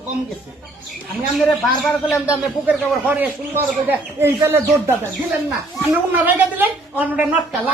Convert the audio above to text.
কম গেছে। আমি আপনারা বারবার বললাম যে আপনি বুকের কাপড় হরে সুন্দর করে এই তাহলে দৌড় দাদা দিলেন না, আপনি অন্য রেখে দিলেন, অন্যটা নটকা।